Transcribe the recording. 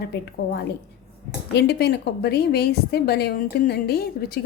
పెట్టుకోవాలి. ఎండిపోయిన కొబ్బరి వేయిస్తే భలే ఉంటుందండి రుచిగా.